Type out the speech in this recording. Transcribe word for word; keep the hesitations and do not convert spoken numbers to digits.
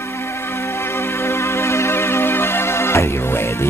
Are you ready?